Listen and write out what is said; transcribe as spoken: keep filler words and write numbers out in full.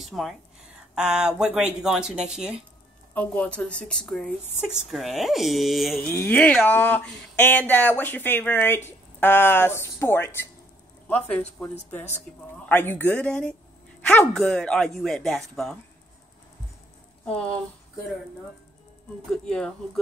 Smart. Uh, what grade you going to next year? I'm going to the sixth grade. Sixth grade. Yeah. And uh, what's your favorite uh, sport? My favorite sport is basketball. Are you good at it? How good are you at basketball? Um, Good enough. I'm good. Yeah, I'm good.